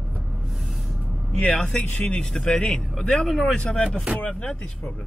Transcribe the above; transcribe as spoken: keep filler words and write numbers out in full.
Yeah, I think she needs to bed in. The other lorries I've had before haven't had this problem.